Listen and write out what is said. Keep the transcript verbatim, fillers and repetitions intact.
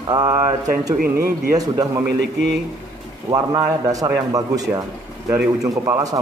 Uh, Cencu ini dia sudah memiliki warna dasar yang bagus ya. Dari ujung kepala sampai